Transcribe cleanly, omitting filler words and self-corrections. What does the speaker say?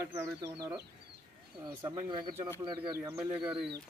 ఎవరైతే ఉన్నారో సమ్మంగి వెంకట చిన్నప్పలనాయుడు గారి ఎమ్మెల్యే గారి.